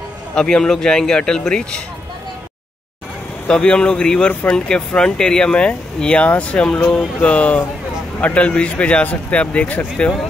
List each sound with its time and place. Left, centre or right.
0.3 s speech: centre
3.4 s speech: centre
4.6 s speech: centre